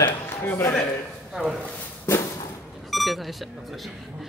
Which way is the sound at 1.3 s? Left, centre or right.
Centre.